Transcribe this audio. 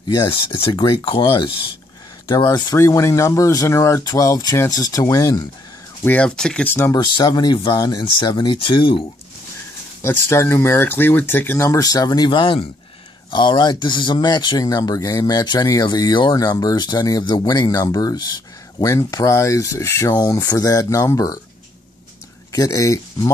Yes, it's a great cause. There are 3 winning numbers and there are 12 chances to win. We have tickets number 71 and 72. Let's start numerically with ticket number 71. All right, this is a matching number game. Match any of your numbers to any of the winning numbers. Win prize shown for that number. Get a